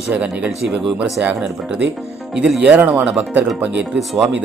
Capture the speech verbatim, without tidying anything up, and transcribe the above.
அபிஷேக நிகழ்ச்சி வெகு விமரிசையாக நடைபெற்றது. இதில் ஏராளமான பக்தர்கள் பங்கேற்று சுவாமி.